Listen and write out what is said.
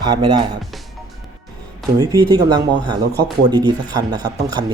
พลาดไม่ได้ครับ ส่วนพี่ๆที่กำลังมองหารถครอบครัวดีๆสักคันนะครับต้องคัน